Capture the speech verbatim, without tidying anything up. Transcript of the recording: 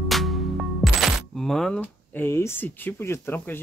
Mano, é esse tipo de trampo que a gente